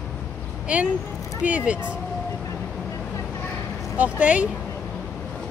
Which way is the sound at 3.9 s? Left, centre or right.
Right.